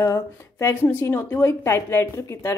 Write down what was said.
Fax machine होती है वो एक टाइपराइटर की तरह।